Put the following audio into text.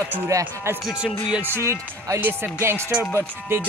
कुरा। I spit some real shit. अहिले सब gangster, but they.